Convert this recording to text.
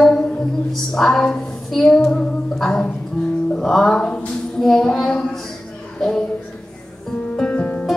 Does life feel like the longest day?